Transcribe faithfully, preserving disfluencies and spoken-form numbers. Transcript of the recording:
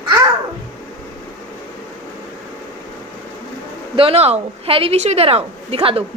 दोनों आओ, हैरी विशु इधर आओ, दिखा दो।